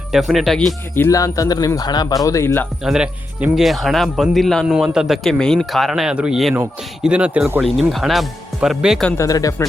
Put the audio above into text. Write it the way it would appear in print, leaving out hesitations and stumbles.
ಡೆಫಿನೆಟಾಗಿ ಇಲ್ಲ ಅಂತಂದರೆ ನಿಮ್ಗೆ ಹಣ ಬರೋದೇ ಇಲ್ಲ. ಅಂದರೆ ನಿಮಗೆ ಹಣ ಬಂದಿಲ್ಲ ಅನ್ನುವಂಥದ್ದಕ್ಕೆ ಮೇಯ್ನ್ ಕಾರಣ ಆದರೂ ಏನು, ಇದನ್ನು ತಿಳ್ಕೊಳ್ಳಿ. ನಿಮ್ಗೆ ಹಣ ಬರಬೇಕಂತಂದರೆ ಡೆಫಿನೆಟ್.